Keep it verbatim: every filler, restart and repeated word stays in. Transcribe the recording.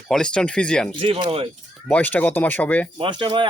Holstein Friesian. জি বড় ভাই। বয়সটা কত মাস হবে? বয়সটা ভাই।